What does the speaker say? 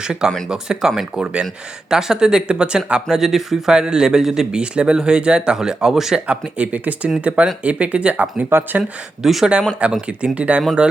Comment বক্সে comment করবেন। তার সাথে দেখতে পাচ্ছেন, আপনার যদি ফ্রি ফায়ারের লেভেল যদি 20 লেভেল হয়ে যায়, তাহলে অবশ্যই আপনি এই প্যাকেজটি নিতে পারেন। এই প্যাকেজে আপনি পাচ্ছেন 200 ডায়মন্ড এবং কি 3টি ডায়মন্ড রয়্যাল।